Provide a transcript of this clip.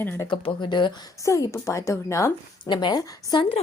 நடக்க போகுது? ஸோ இப்போ பார்த்தோம்னா நம்ம சந்திரா.